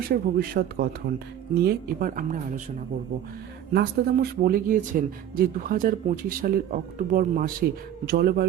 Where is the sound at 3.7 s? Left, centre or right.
Right.